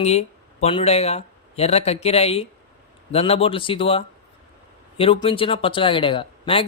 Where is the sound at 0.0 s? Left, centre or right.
Left.